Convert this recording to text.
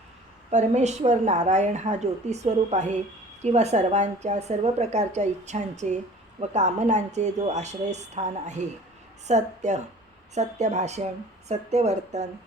परमेश्वर नारायण हा ज्योतिस्वरूप आहे किंवा सर्वांच्या सर्व प्रकारच्या इच्छांचे व कामनांचे जो आश्रयस्थान आहे. सत्य, सत्यभाषण, सत्यवर्तन.